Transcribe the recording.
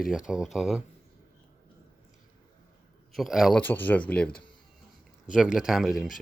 Bir yataq otağı. Çox əla, çox zövqlü evdir. Zövqlə təmir edilmiş.